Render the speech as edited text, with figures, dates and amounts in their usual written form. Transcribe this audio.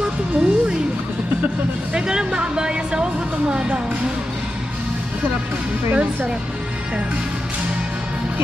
Uy! Teka lang, baka bias ako. Gutom ata ako. Masarap siya. In fairness. Pero sarap. Sarap.